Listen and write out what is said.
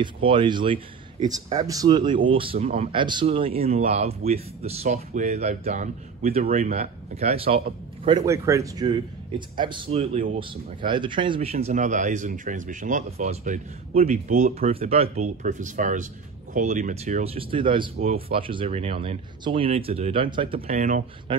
Quite easily. It's absolutely awesome. I'm absolutely in love with the software they've done with the remap, okay? So credit where credit's due. It's absolutely awesome, okay? The transmission's another Aisin transmission, like the 5-speed. Would it be bulletproof? They're both bulletproof as far as quality materials. Just do those oil flushes every now and then. It's all you need to do. Don't take the pan off. Don't